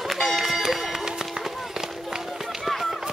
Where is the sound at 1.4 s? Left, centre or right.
Centre.